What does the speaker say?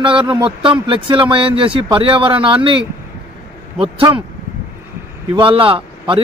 నగర్ను మొత్తం ఫ్లెక్సీలమయం చేసి పర్యావరణాన్ని మొత్తం ఇవాళ.